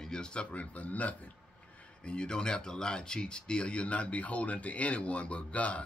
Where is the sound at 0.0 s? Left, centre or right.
Centre.